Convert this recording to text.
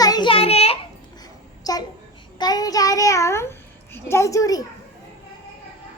कल जा रहे, चल कल जा रहे हम जयचूरी।